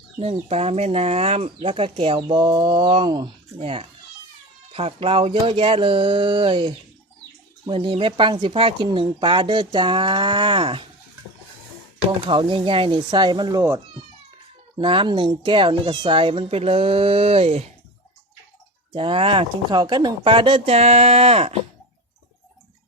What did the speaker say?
นึ่งปลาแม่น้ำแล้วก็แจ่วบอง เนี่ย ผักเราเยอะแยะเลย มื้อนี้แม่ปังสิพากินนึ่งปลาเด้อจ้า กองเขาใหญ่ๆ นี่ใส่มันโลด น้ำหนึ่งแก้วนี่ก็ใส่มันไปเลย จ้า กินข้าวกับนึ่งปลาเด้อจ้า